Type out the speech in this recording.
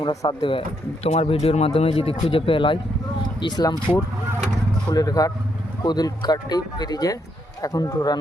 তোমরা সাথ দেবে। তোমার ভিডিওর মাধ্যমে যদি খুঁজে পেলাই ইসলামপুর ফুলের ঘাট কোদলকাটি ব্রিজে এখন ঘোরানো।